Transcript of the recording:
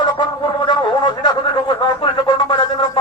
লক্ষণ পূর্ব ভুবন সীতা। রাজেন্দ্র।